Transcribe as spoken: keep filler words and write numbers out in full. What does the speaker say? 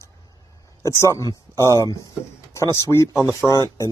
It's something. Um, kind of sweet on the front and